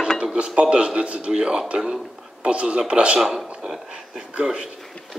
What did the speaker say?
Że to gospodarz decyduje o tym, po co zapraszam gości.